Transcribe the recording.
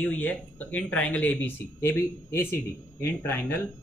हुई है, तो in triangle ABC ACD, in triangle।